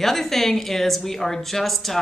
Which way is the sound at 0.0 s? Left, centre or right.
Centre.